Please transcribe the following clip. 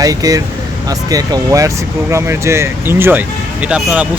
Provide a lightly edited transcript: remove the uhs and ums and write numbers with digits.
বাইকের আজকে একটা ওয়ারসি প্রোগ্রামের যে এনজয়, এটা আপনারা।